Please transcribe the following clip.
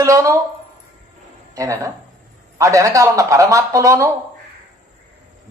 లోను ఏనైనా అటు వెనకాల ఉన్న పరమాత్మలోను.